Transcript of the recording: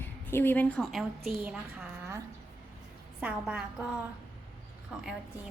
ทีวีเป็นของ LG นะคะ soundbar ก็ ของ LG.